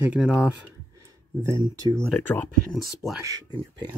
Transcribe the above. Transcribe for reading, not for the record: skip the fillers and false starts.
Taking it off than to let it drop and splash in your pan.